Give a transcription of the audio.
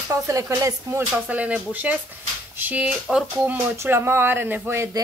Stau să le călesc mult sau să le nebușesc și oricum ciulamaua are nevoie de